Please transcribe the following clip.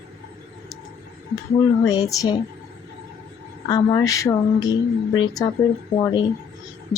ভুল হয়েছে। আমার সঙ্গী ব্রেকআপের পরে।